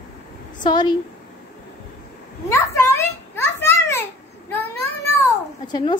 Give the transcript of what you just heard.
Sorry. No sorry, no sorry, no, no, no. अच्छा, no.